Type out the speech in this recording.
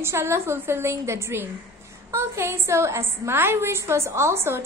Inshallah fulfilling the dream. Okay, so as my wish was also